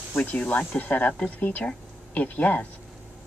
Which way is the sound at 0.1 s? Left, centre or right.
Left.